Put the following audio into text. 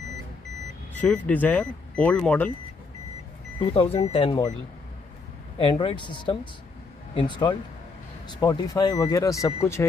Swift Dzire old model, 2010 model, Android systems installed, Spotify वगैरह सब कुछ है।